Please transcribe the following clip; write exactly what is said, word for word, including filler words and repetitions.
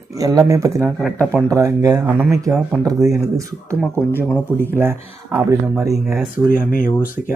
எல்லாமே பார்த்தீங்கன்னா கரெக்டாக பண்ணுறா. இங்கே அனாமிகா பண்ணுறது எனக்கு சுத்தமாக கொஞ்சம் கூட பிடிக்கல அப்படின்ற மாதிரி இங்கே சூர்யாமே யோசிக்க.